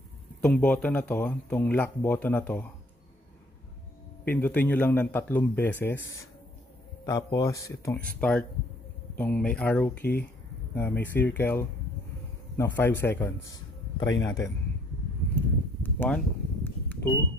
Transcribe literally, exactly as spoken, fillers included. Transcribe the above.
Itong button na to, itong lock button na to, pindutin nyo lang ng tatlong beses. Tapos, itong start, itong may arrow key na may circle ng five seconds. Try natin. one, two,